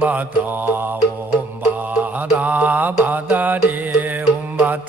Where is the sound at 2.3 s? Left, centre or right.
Right.